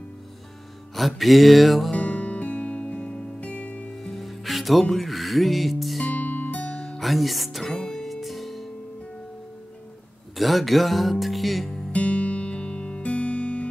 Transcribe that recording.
а пела, чтобы жить, а не строить догадки.